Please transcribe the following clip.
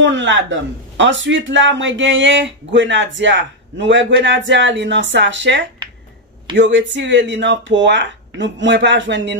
Ladan. Answit la, mwen genyen grenadya. Nou wè grenadya li nan sachè. Yo retire li nan po a. Mwen pa jwenn li.